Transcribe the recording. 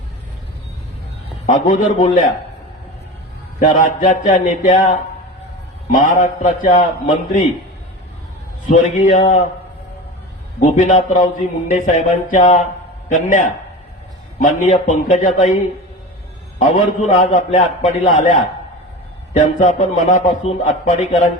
अगोदर बोलल्या त्या राज्याच्या नेत्या, महाराष्ट्राच्या मंत्री स्वर्गीय गोपीनाथरावजी मुंडे साहेबांच्या कन्या माननीय पंकजाताई आवर्जून आज आपल्या आटपाडीला आल्या. त्यांचा आपण मनापासून आटपाडीकरांच्या.